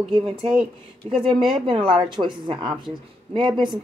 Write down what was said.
Give and take, because there may have been a lot of choices and options. May have been some